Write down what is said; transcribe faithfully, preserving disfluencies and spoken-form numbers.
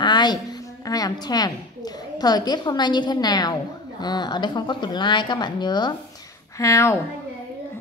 I? I am ten. Thời tiết hôm nay như thế nào? À, ở đây không có từ like, các bạn nhớ. How.